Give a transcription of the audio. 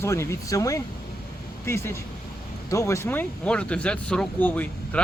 Від 7 тисяч до 8 можете взяти 40-й.